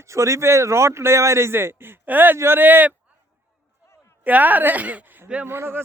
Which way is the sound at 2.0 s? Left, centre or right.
Right.